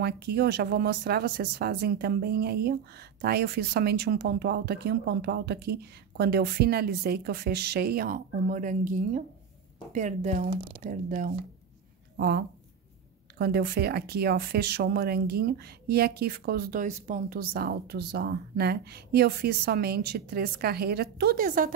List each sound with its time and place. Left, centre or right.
0.0 s speech: right